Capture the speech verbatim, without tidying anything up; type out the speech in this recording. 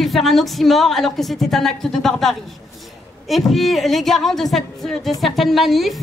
Faire un oxymore alors que c'était un acte de barbarie. Et puis les garants de, cette, de certaines manifs.